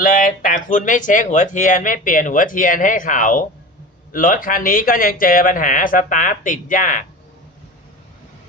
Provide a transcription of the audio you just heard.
เลยแต่คุณไม่เช็คหัวเทียนไม่เปลี่ยนหัวเทียนให้เขา รถคันนี้ก็ยังเจอปัญหาสตาร์ทติดยาก